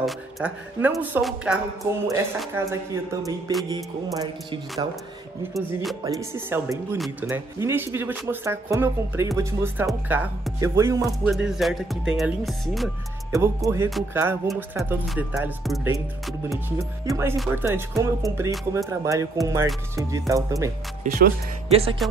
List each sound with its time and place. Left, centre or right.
0.0 s speech: centre
21.0 s speech: right